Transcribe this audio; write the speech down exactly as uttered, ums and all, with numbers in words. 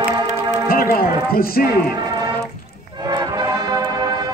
Color guard, proceed.